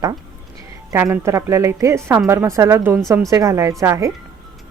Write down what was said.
त्यानंतर आपल्याला इथे सांबार मसाला 2 चमचे घालायचा आहे.